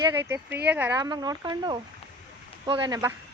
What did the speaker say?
ಫ್ರೀಯಾಗೈತೆ, ಫ್ರೀಯಾಗಿ ಆರಾಮಾಗಿ ನೋಡ್ಕೊಂಡು ಹೋಗೋಣ ಬಾ.